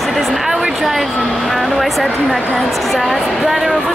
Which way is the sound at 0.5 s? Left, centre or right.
Centre.